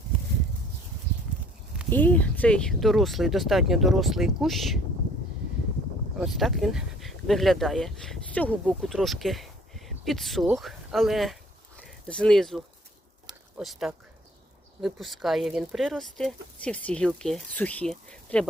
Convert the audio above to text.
І цей дорослий, достатньо дорослий кущ, ось так він виглядає. З цього боку трошки підсох, але знизу ось так випускає він прирости. Ці всі гілки сухі. Треба.